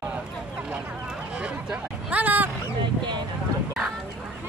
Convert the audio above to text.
得啦。